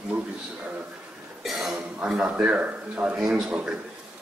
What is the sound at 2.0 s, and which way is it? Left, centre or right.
Speech, centre.